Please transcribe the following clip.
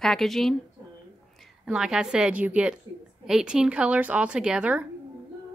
Packaging. And like I said, you get 18 colors altogether.